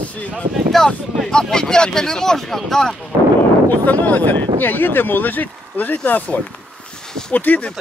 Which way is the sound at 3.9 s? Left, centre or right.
Left.